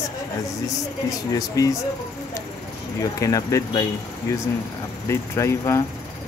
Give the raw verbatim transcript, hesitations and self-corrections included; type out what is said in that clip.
As this, this U S Bs, you can update by using update driver.